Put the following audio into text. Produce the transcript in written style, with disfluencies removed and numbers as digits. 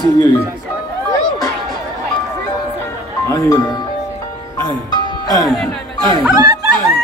To you. I hear that. Hey, hey, hey, hey.